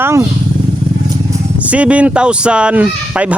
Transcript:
7,500.